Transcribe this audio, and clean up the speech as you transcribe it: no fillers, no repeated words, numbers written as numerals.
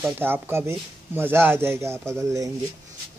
करता है, आपका भी मज़ा आ जाएगा आप अगर लेंगे।